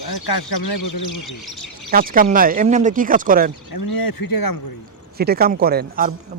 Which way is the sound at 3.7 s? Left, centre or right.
Left.